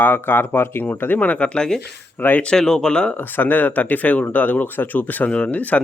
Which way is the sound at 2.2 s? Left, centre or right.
Left.